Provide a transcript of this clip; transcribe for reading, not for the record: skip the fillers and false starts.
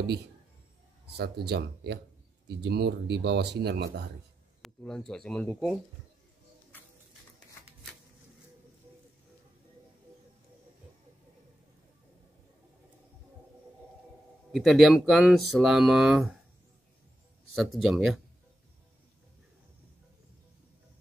Lebih 1 jam ya, dijemur di bawah sinar matahari. Kebetulan cuaca mendukung. Kita diamkan selama 1 jam ya.